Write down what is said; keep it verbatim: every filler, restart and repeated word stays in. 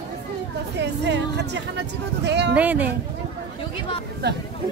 새, 새 같이 하나 찍어도 돼요? 네네. 여기 봐.